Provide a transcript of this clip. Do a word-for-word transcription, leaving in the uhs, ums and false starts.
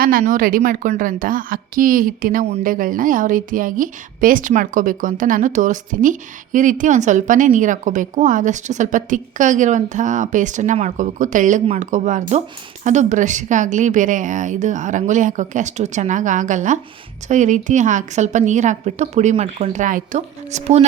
ನಾನು ರೆಡಿ ಮಾಡ್ಕೊಂಡ್ರಂಥ ಅಕ್ಕಿ ಹಿಟ್ಟಿನ ಉಂಡೆಗಳನ್ನ ಯಾವ ರೀತಿಯಾಗಿ ಪೇಸ್ಟ್ ಮಾಡ್ಕೋಬೇಕು ಅಂತ ನಾನು ತೋರಿಸ್ತೀನಿ. ಈ ರೀತಿ ಒಂದು ಸ್ವಲ್ಪನೇ ನೀರು ಹಾಕ್ಕೋಬೇಕು. ಆದಷ್ಟು ಸ್ವಲ್ಪ ತಿಕ್ಕಾಗಿರುವಂತಹ ಪೇಸ್ಟನ್ನು ಮಾಡ್ಕೋಬೇಕು, ತೆಳ್ಳಗೆ ಮಾಡ್ಕೋಬಾರ್ದು. ಅದು ಬ್ರಷ್ಗಾಗಲಿ ಬೇರೆ ಇದು ರಂಗೋಲಿ ಹಾಕೋಕ್ಕೆ ಅಷ್ಟು ಚೆನ್ನಾಗಿ ಆಗಲ್ಲ. ಸೊ ಈ ರೀತಿ ಹಾಕಿ ಸ್ವಲ್ಪ ನೀರು ಹಾಕಿಬಿಟ್ಟು ಪುಡಿ ಮಾಡಿಕೊಂಡ್ರೆ ಆಯಿತು. ಸ್ಪೂನ್.